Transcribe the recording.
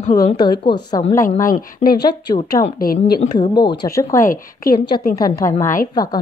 Hướng tới cuộc sống lành mạnh nên rất chú trọng đến những thứ bổ cho sức khỏe, khiến cho tinh thần thoải mái và con.